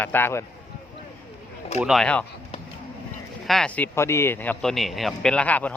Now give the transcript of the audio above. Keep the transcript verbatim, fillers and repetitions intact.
น้าตาเพิ่น คูหน่อยเฮา ห้าสิบพอดีนะครับตัวนี้นะครับเป็นราคาเพิ่น.